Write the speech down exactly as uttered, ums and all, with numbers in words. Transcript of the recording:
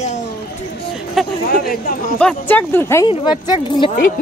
बच्चा दुल्हन, बच्चा दुल्हन।